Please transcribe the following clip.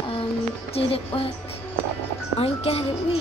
Did it work? I get it.